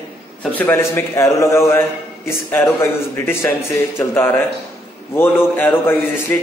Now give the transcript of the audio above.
सबसे पहले इसमें एक एरो लगा हुआ है। इस एरो का use British time से चलता आ रहा है। वो लोग एरो का यूज इसलिए